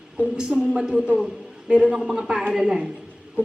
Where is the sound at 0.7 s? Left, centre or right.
Right.